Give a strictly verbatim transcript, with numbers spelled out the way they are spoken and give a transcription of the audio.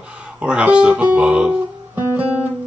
or a half step above.